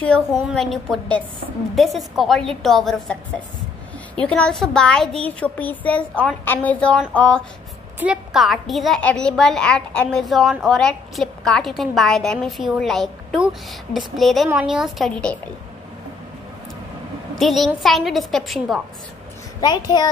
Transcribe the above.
To your home when you put this. This is called the Tower of Success. You can also buy these showpieces on Amazon or Flipkart. These are available at Amazon or at Flipkart. You can buy them if you like to display them on your study table. The links are in the description box. Right here.